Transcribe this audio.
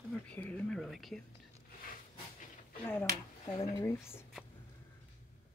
Them are cute. Them are really cute. But I don't have any wreaths.